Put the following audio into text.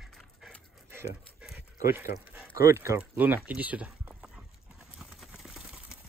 Все. Good girl. Good girl. Луна, иди сюда.